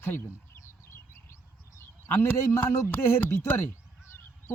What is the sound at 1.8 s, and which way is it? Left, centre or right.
A man's voice, left.